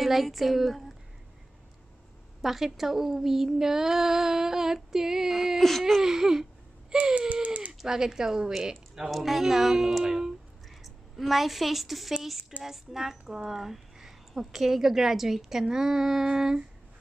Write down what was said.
Like to... Bakit ka uwi na, ate? Bakit ka uwi? Ano? May face-to-face class na ako. Okay, gagraduate ka na.